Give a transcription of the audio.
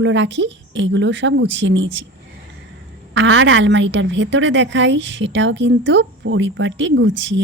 রাখি, এগুলো সব গুছিয়ে নিয়েছি। আর আলমারিটার ভেতরে দেখাই, সেটাও কিন্তু পরিপাটি গুছিয়ে।